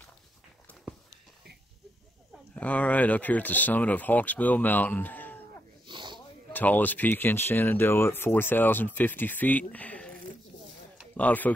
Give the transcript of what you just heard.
All right, up here at the summit of Hawksbill Mountain, tallest peak in Shenandoah at 4,050 feet. A lot of folks.